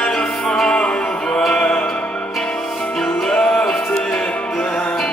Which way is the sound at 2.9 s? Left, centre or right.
Centre.